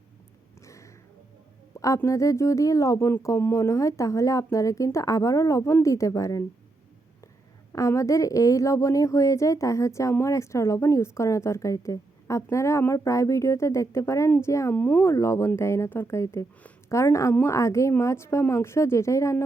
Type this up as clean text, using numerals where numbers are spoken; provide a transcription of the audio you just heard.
আপনাদের যদি লবণ কম মনে হয় তাহলে আপনারা কিন্তু আবারও লবণ দিতে পারেন। আমাদের এই লবণই হয়ে যায়, তাই হচ্ছে আম্মু আর এক্সট্রা লবণ ইউজ করে না তরকারিতে। আপনারা আমার প্রায় ভিডিওতে দেখতে পারেন যে আম্মু লবণ দেয় না তরকারিতে, কারণ আম্মু আগেই মাছ বা মাংস যেটাই রান্না।